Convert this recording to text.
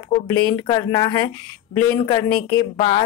आपको ब्लेंड करना है। ब्लेंड करने के बाद।